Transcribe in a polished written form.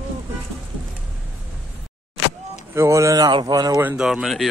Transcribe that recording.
ولا نعرف أنا وين دار من.